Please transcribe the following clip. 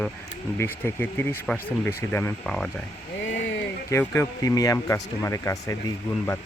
20 থেকে 30% বেশি দামে পাওয়া যায়। কেউ কেউ প্রিমিয়াম কাস্টমারের কাছে দ্বিগুণ বা